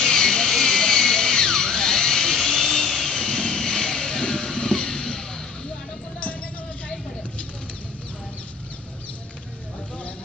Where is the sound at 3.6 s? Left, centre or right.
Left.